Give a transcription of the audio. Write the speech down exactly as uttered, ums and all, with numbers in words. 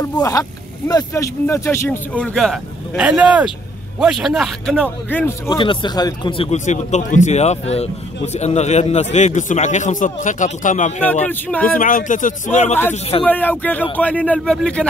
طلبوا حق ما استجبنا حتى شي مسؤول كاع. علاش؟ واش حنا حقنا غير مسؤول؟ ولكن السي خالد كنتي قلتي بالضبط، قلتيها قلتي ان غير هاد الناس غير جلسوا معاك غير خمسة دقائق غتلقى معاهم حوار، جلست معاهم ثلاثة السوايع ما لقيتوش حل. السوايع وكيغلقوا علينا الباب اللي كان.